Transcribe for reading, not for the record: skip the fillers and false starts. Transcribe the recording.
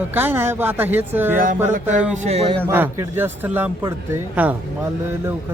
काय नाही, आता हेच हे आम्हाला परत काय विषय आहे, मार्केट जास्त लांब पडते, माल लवकर.